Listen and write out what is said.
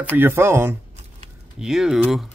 For your phone, you